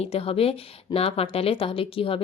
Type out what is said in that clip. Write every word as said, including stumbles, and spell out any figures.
নিতে হবে, না ফাটালে তাহলে কি হবে?